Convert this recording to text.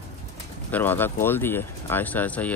दरवाज़ा खोल दिए, आहिस्ता आहिस्ता ये।